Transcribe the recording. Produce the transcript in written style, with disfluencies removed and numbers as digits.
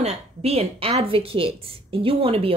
To be an advocate and you want to be a